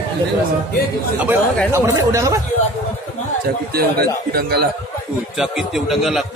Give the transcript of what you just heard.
Apa namanya? Udang apa? Char kway teow udang galah. Char kway teow udang galah.